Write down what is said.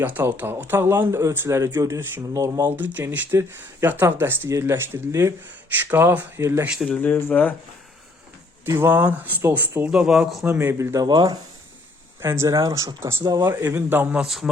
Yataq otağı. Otaqların da ölçüləri gördüyünüz kimi normaldır, genişdir. Yataq dəsti yerləşdirilib, şkaf yerləşdirilib və divan, stol, stul da var, kuxna mebeli də var. Pəncərənin raşotkası da var. Evin damına çıxmaq.